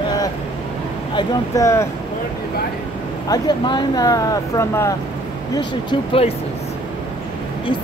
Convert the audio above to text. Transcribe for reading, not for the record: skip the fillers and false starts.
I don't. Where do you buy it? I get mine from usually two places. East.